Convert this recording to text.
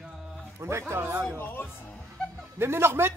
Und weg da, ja, genau. Nimm den noch mit!